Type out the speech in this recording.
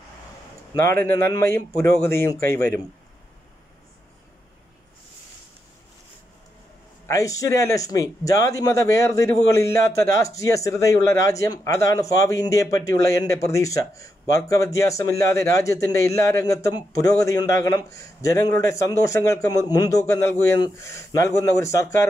നാടിന് നന്മയും പുരോഗതിയും കൈവരും. ഐശ്വര്യ ലക്ഷ്മി, ജാതിമത വേർതിരിവുകളില്ലാത്ത രാഷ്ട്രീയ സ്ഥിരതയുള്ള രാജ്യം, അതാണ് ഭാവി ഇന്ത്യയെപ്പറ്റിയുള്ള എന്റെ പ്രതീക്ഷ. വർഗവ്യത്യാസമില്ലാതെ രാജ്യത്തിന്റെ എല്ലാ രംഗത്തും പുരോഗതിയുണ്ടാകണം. ജനങ്ങളുടെ സന്തോഷങ്ങൾക്ക് മുൻതൂക്കം നൽകുന്ന ഒരു സർക്കാർ.